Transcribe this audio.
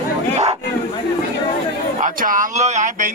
আচ্ছা, আঁর লই আঁই।